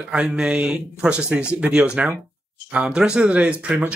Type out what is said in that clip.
I may process these videos now. The rest of the day is pretty much